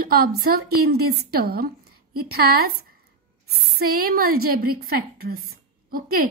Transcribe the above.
Observe in this term, it has same algebraic factors. Okay.